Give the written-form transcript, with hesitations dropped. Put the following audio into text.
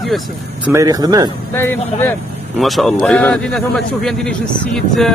Yusin. Tsemma iri xedmen? La, iri xedmen. Ma ca Allah. Idan dina tuma Sufyan, dina ijj n ssiyed,